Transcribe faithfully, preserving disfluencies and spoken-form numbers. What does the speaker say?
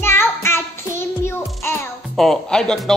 Now I came U L. Oh, I don't know.